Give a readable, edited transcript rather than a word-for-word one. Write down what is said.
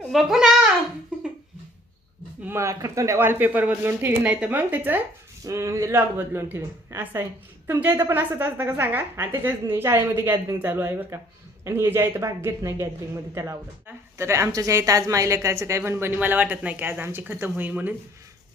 बघू ना. मग खरं वॉलपेपर बदलून ठेवीन, नाही तर मग त्याचं लॉक बदलून ठेवीन, असं आहे. तुमच्या इथं पण असंच असतं का सांगा. आणि त्याच्या शाळेमध्ये गॅदरिंग चालू आहे बरं का. आणि हे ज्या इथं भाग घेत नाही गॅदरिंगमध्ये, त्याला आवडत. तर आमच्या ज्या इथं आज माई लेकराचं काही भनभनी मला वाटत नाही की आज आमची खतम होईल म्हणून.